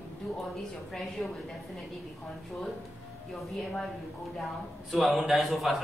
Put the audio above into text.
Do all this, your pressure will definitely be controlled. Your BMI will go down. So I won't die so fast.